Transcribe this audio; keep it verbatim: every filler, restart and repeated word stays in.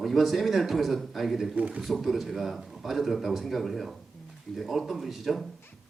이번 세미나를 통해서 알게 됐고 급속도로 제가 빠져들었다고 생각을 해요. 근데 어떤 분이시죠?